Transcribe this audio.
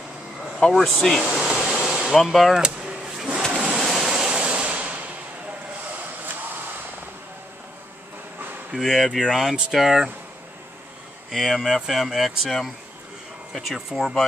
Power seat, lumbar. You have your OnStar, AM, FM, XM. Got your 4x.